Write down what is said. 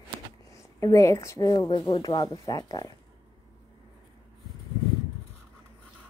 In the next video, we go draw the fat guy.